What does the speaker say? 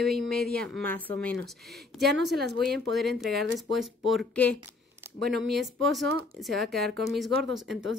9:30 más o menos. Ya no se las voy a poder entregar después. ¿Por qué? Bueno, mi esposo se va a quedar con mis gordos, entonces.